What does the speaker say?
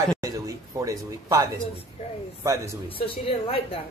Days a week, 4 days a week, 5 days a week. Christ. 5 days a week. So she didn't like that.